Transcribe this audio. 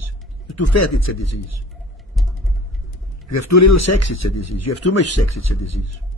You're too fat, it's a disease. You have too little sex, it's a disease. You have too much sex, it's a disease.